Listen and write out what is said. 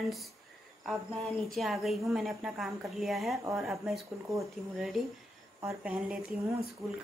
Friends, अब मैं नीचे आ गई हूँ, मैंने अपना काम कर लिया है और अब मैं स्कूल को होती हूँ रेडी और पहन लेती हूँ स्कूल।